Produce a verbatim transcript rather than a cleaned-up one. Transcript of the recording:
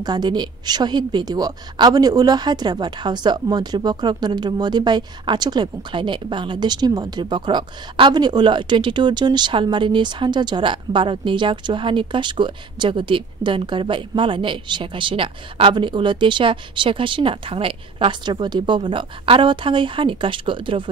Gandhini Shahid Bedi o। Aboni ulo Hyderabad House o Montri Bokhorok Narendra Modi bai achuklaimung khlainai Bangladeshni Montri Bokhorok। Aboni ulo twenty-two June salmarini sanja jora Bharatni yakchu hani kasku Jagdeep Dhankhar bai malainai Sheikh Hasina। Aboni ulo teisa Sheikh Hasina thangnai Rashtrapati Bhavan o, aro thangai hani kasku Droupadi।